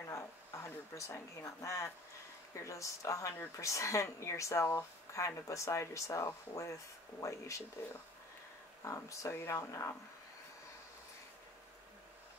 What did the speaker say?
You're not 100% keen on that. You're just 100% yourself, kind of beside yourself with what you should do. So you don't know.